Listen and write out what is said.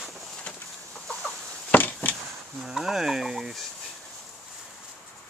Nice.